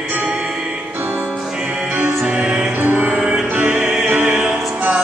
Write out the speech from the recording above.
His hands were nailed.